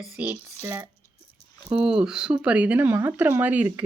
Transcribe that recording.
சீட்ஸில். ஓ super. இது என்ன மாத்திரை மாதிரி இருக்குது.